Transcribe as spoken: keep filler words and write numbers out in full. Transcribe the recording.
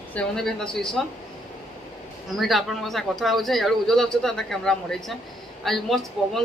ସେମାନେ ବି ହେନ୍ତା ଶୋଇସନ୍। ମୁଇଁ ଏଇଟା ଆପଣଙ୍କ ସାଙ୍ଗେ କଥା ହଉଛେ, ଇଆଡ଼ୁ ଉଜଲ ଆସୁଛେ ତ ଏନ୍ତା କ୍ୟାମେରା ମଡ଼େଇଛେ। ଆଜି ମସ୍ତ ପବନ।